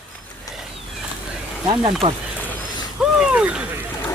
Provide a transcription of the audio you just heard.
जान जान पर।